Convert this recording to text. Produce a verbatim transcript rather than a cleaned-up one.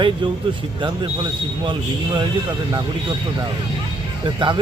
যৌথ সিদ্ধান্তের ফলে ছিটমহল বিনিময় হয়েছে, তাদের নাগরিকত্ব দেওয়া হয়েছে। তাদের।